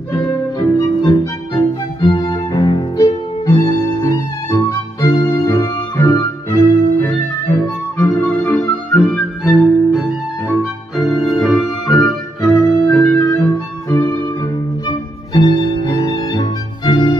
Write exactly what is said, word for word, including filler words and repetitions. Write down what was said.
(no speech)